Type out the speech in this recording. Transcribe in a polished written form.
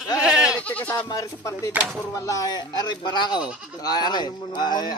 Ay, kasama rin sa partida puro wala eh. Are, barako. Are.